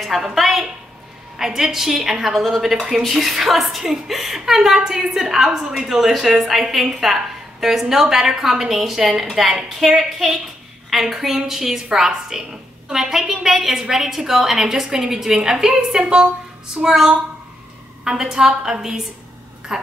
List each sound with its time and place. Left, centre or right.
0.0 s a woman's voice: centre